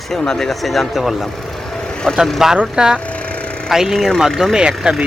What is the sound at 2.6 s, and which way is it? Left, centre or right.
Speech, centre.